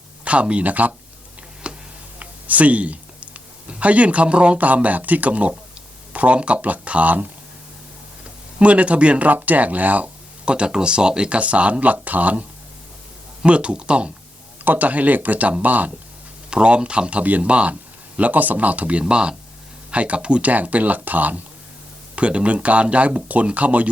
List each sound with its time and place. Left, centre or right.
0.3 s speech: right
1.6 s tick: right
2.1 s speech: right
8.5 s speech: right
10.4 s speech: right
13.4 s speech: right
14.6 s speech: right
16.5 s speech: right
18.2 s speech: right
20.5 s speech: right
22.1 s speech: right